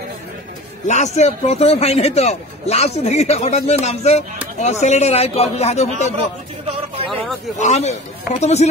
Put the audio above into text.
লাস্টে প্রথমে পাই নাই তো, লাস্টে দেখি হঠাৎ করে নামছে আমার ছেলেটা রায় কল হাতে ফুটে। আমি প্রথমে ছিল।